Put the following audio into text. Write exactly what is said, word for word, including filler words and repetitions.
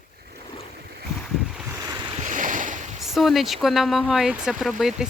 Сонечко намагається пробитися.